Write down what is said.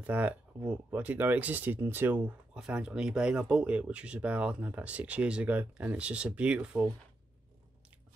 That, well, I didn't know it existed until I found it on eBay and I bought it, which was about, I don't know, about 6 years ago. And it's just a beautiful